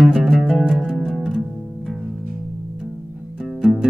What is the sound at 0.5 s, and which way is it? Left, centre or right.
Music, centre.